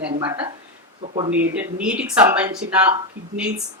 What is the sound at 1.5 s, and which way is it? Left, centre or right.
Speech, centre.